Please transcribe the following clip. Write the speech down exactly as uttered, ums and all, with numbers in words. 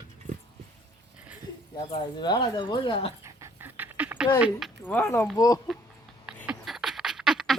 ஏப்பா இது வேணாம், போதா. ஏய் வேணாம் போ.